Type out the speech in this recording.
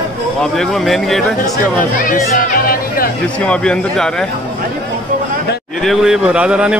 आप देखो main gate है जिसके हम अभी अंदर जा रहे हैं। ये देखो ये राधा रानी।